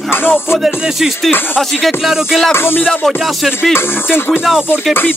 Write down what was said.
No puedes resistir, así que claro que la comida voy a servir. Ten cuidado porque